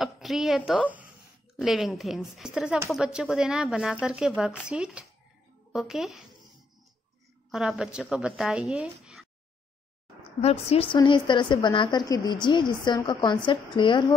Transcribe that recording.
अब ट्री है तो लिविंग थिंग्स। इस तरह से आपको बच्चों को देना है बना करके वर्कशीट। ओके, और आप बच्चों को बताइए, वर्कशीट्स उन्हें इस तरह से बना करके दीजिए जिससे उनका कॉन्सेप्ट क्लियर हो।